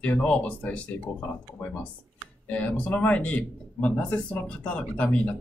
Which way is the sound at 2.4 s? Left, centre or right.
Left.